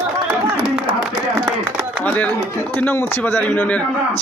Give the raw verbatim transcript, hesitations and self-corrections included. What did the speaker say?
আমাদের তিন নং মুন্সিবাজার ইউনিয়নের।